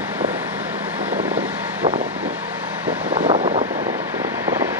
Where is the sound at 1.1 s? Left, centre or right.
Right.